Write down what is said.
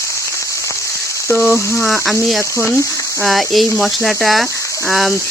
তো আমি এখন এই মশলাটা।